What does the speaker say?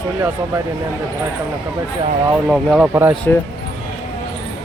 સૂર્યા સોબારીની અંદર ભરાય, તમને ખબર છે, આ વાવનો મેળો ભરાય છે.